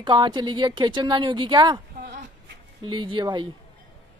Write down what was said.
कहाँ चली गई? खेचंदानी होगी क्या? लीजिए भाई।